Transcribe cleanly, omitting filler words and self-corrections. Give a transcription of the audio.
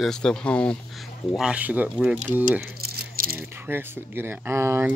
That stuff home, wash it up real good, and press it, get it ironed.